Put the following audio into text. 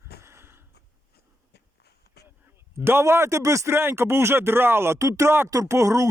Давайте бистренько, бо вже драла. Тут трактор погрузив.